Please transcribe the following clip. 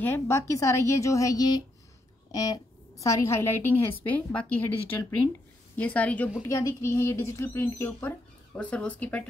है। बाकी सारा ये जो है ये सारी हाईलाइटिंग है इस पे, बाकी है डिजिटल प्रिंट। ये सारी जो बुटियां दिख रही हैं ये डिजिटल प्रिंट के ऊपर और स्वारोवस्की पैटर्न।